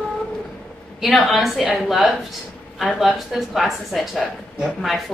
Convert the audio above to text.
You know, honestly, I loved those classes I took. Yep. My